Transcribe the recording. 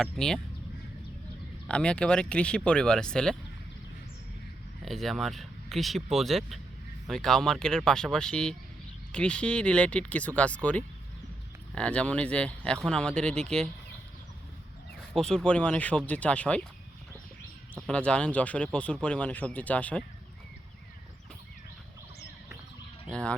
নিয়ে। আমি একেবারে কৃষি পরিবারের ছেলে। এই যে আমার কৃষি প্রজেক্ট, আমি কাউ মার্কেটের পাশাপাশি কৃষি রিলেটেড কিছু কাজ করি। যেমন এই যে এখন আমাদের এদিকে প্রচুর পরিমাণে সবজি চাষ হয়। আপনারা জানেন যশোরে প্রচুর পরিমাণে সবজি চাষ হয়।